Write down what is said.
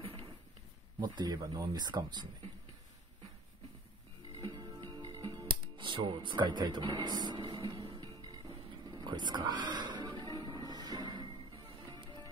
もっと言えばノーミスかもしれない。ショーを使いたいと思います。こいつか。